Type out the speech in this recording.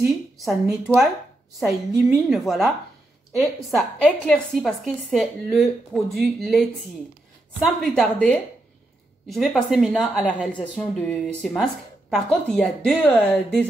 Ça nettoie, ça élimine, voilà. Et ça éclaircit parce que c'est le produit laitier. Sans plus tarder, je vais passer maintenant à la réalisation de ce masque. Par contre, il y a deux.